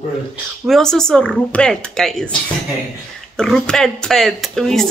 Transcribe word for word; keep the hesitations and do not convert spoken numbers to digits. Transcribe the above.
We also saw Rupert, guys. Rupert Pet. We